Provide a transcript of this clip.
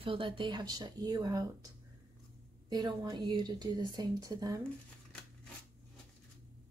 Feel that they have shut you out. They don't want you to do the same to them.